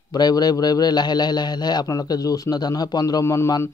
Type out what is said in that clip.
বুৰাই বুৰাই বুৰাই বুৰাই লাহে লাহে লাহে লাহে আপোনালোকে যদি উচুনা ধান হয় 15 মনমান।